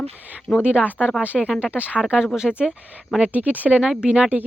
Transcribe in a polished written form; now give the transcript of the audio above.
নদীর রাস্তার পাশে এখানটা একটা সার্কাস বসেছে, মানে টিকিট ছেলে নয়, বিনা টিকিট।